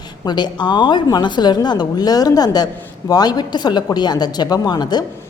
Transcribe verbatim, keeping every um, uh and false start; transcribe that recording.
உங்களுடைய ஆழ் மனசுலேருந்து அந்த உள்ளேருந்து அந்த வாய்விட்டு சொல்லக்கூடிய அந்த ஜெபமானது.